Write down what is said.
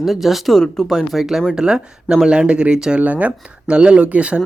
Just ஒரு 2.5 கிலோமீட்டரில் நம்ம லேண்டுக்கு ரீச் ஆகிடலாங்க. நல்ல லொக்கேஷன்.